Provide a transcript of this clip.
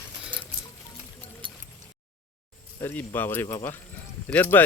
আরে বাবা রে বাবা, রিয়াদ ভাই।